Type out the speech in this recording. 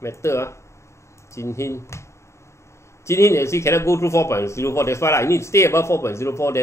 Metal ah, Jinhin. Jinhin, you see, cannot go through 4.04. That's why I need to stay above 4.04. Then.